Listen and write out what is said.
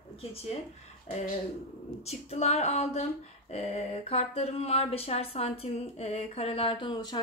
Keçi. Çıktılar aldım. Kartlarım var. 5'er santim karelerden oluşan.